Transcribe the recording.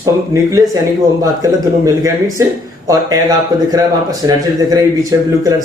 Nucleus यानी कि वो हम बात कर रहे हैं दोनों मेल गैमीट से, और एग आपको दिख रहा है वहां पर सिनर्जिड दिख रही है, बीच में ब्लू कलर।